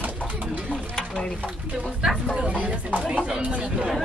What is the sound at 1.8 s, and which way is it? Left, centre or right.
Speech, centre.